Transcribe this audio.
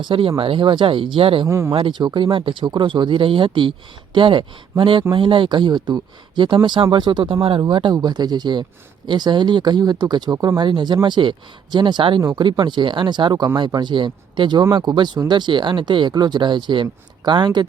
સાસરિયામાં રહેવા જાય. જ્યારે હું મારી છોકરી માટે છોકરો શોધી રહી હતી ત્યારે મને એક મહિલાએ કહ્યું હતું, જે તમે સાંભળશો તો તમારા રૂવાટા ઊભા થઈ જશે. એ સહેલીએ કહ્યું હતું કે છોકરો મારી નજરમાં છે, જેને સારી નોકરી પણ છે અને સારું કમાઈ પણ છે. તે જોવામાં ખૂબ જ સુંદર છે અને તે એકલો જ રહે છે, કારણ કે.